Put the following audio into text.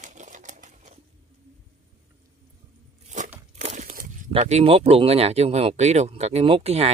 Cả ký mốt luôn cả nhà chứ không phải 1 ký đâu, cả ký mốt ký hai.